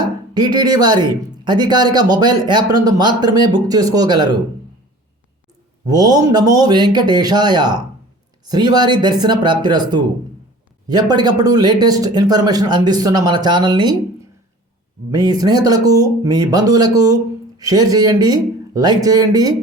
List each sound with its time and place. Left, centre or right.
0.3 s speech: centre
5.8 s speech: centre
15.1 s speech: centre